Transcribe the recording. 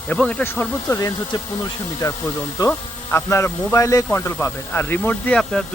এবং এটা সর্বোচ্চ রেঞ্জ হচ্ছে 1500 মিটার পর্যন্ত। আপনার মোবাইলে কন্ট্রোল পাবেন, আর রিমোট দিয়ে আপনার।